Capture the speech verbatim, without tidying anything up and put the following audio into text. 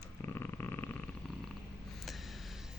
Mm.